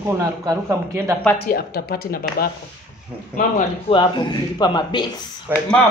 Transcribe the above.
Unarukaruka mkienda party after party na babako. Mama alikuwa hapo mkilipa mabills. Mama.